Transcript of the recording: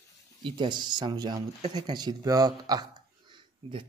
یہِ تہِ آسہِ سمجھ آمُت۔ یِتھَے کٔنۍ چھِ ییٚتہِ بیٛاکھ اَکھ دِتھ۔